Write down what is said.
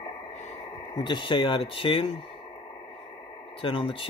We'll just show you how to tune. Turn on the tune.